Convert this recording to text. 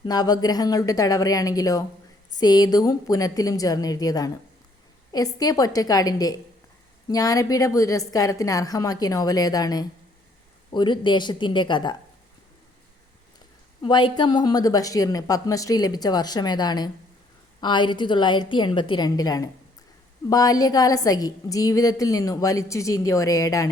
നവഗ്രഹങ്ങളുടെ തടവറയാണെങ്കിലോ സേതുവും പുനത്തിലും ചേർന്നെഴുതിയതാണ്. SK പൊറ്റക്കാടിന്റെ Jnanpith പുരസ്കാരത്തിന് അർഹമാക്കിയ novel ഏതാണ്? ഒരു ദേശത്തിന്റെ കഥ. വൈക്കം മുഹമ്മദ് ബഷീറിന് പത്മശ്രീ ലഭിച്ച വർഷം ഏതാണ്? 1982-ലാണ്. ബാല്യകാല സഖി ജീവിതത്തിൽ നിന്നും വലിച്ചു ചീന്തിയ ഒരേടാണ്.